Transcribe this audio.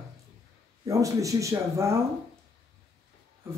יום שלישי שעבר.